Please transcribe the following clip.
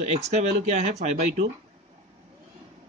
तो x का value क्या है? 5/2।